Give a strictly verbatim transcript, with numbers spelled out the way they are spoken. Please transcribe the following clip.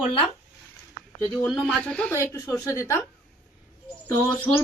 করলাম। যদি অন্য মাছ হতো তো একটু সর্ষে দিতাম। তো শোল।